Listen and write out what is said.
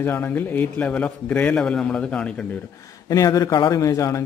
ആണെങ്കിൽ 8 level of grey level നമ്മളത് കാണിക്കേണ്ടി വരും. ഇനി അതൊരു കളർ ഇമേജ് ആണെങ്കിൽ.